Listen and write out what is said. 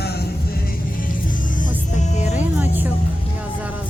Ось такий риночок. Я зараз